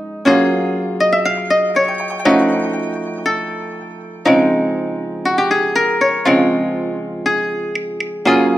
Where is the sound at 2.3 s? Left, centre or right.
Left.